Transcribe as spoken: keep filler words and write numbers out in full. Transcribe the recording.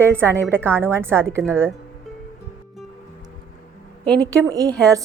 Styles ആണ് ഇവിടെ കാണുവാൻ സാധിക്കുന്നത്. എനിക്കും ഈ ഹെയർ.